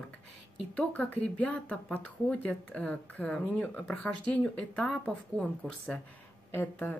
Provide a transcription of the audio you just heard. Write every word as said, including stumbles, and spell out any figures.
И то, как ребята подходят к прохождению этапов конкурса, это